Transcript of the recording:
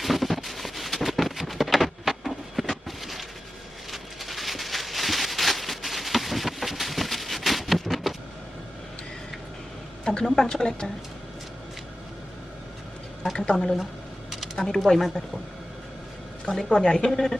ทำขนมปังช็อกโกแลตจ้า ตัดขั้นตอนมาเลยเนาะ ทำให้ดูบ่อยมากค่ะทุกคน ก้อนเล็กก้อนใหญ่